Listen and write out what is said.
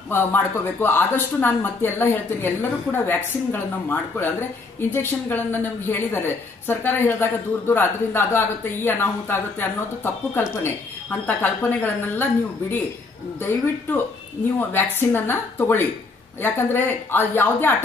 ಮಾಡ್ಕೋಬೇಕು. ಆದಷ್ಟು ನಾನು ಮತ್ತೆ ಎಲ್ಲ ಹೇಳ್ತೀನಿ, ಎಲ್ಲರೂ ಕೂಡ ವ್ಯಾಕ್ಸಿನ್ಗಳನ್ನು ಮಾಡ್ಕೊಳ್ಳಿ. ಅಂದ್ರೆ ಇಂಜೆಕ್ಷನ್ಗಳನ್ನ ನಮ್ಗೆ ಹೇಳಿದ್ದಾರೆ ಸರ್ಕಾರ ಹೇಳಿದಾಗ ದೂರ ದೂರ ಅದರಿಂದ ಅದು ಆಗುತ್ತೆ, ಈ ಅನಾಹುತ ಆಗುತ್ತೆ ಅನ್ನೋದು ತಪ್ಪು ಕಲ್ಪನೆ. ಅಂತ ಕಲ್ಪನೆಗಳನ್ನೆಲ್ಲ ನೀವು ಬಿಡಿ. ದಯವಿಟ್ಟು ನೀವು ವ್ಯಾಕ್ಸಿನ್ ಅನ್ನ ತಗೊಳ್ಳಿ. ಯಾಕಂದ್ರೆ ಯಾವುದೇ.